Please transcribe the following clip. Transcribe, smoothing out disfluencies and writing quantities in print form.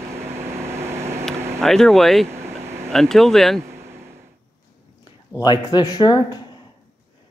Either way, until then, like this shirt?